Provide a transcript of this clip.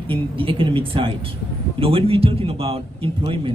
In the economic side, when we're talking about employment.